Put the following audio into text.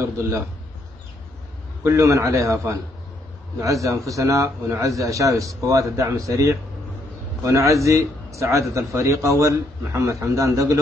يرضي الله. كل من عليها فان. نعزي أنفسنا ونعزي أشاوس قوات الدعم السريع ونعزي سعادة الفريق أول محمد حمدان دقلو.